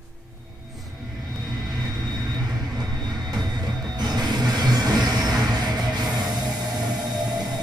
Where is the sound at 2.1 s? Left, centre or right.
Right.